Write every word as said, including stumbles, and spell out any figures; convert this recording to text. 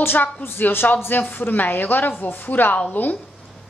Já cozeu, já o desenformei, agora vou furá-lo.